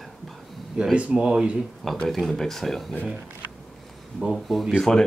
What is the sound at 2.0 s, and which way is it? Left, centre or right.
Speech, centre.